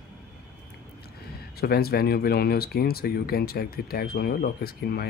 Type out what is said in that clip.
So friends, when you will on your screen, so you can check the text on your lock screen. My